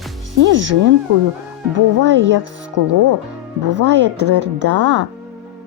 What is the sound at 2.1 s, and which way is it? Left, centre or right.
Speech, right.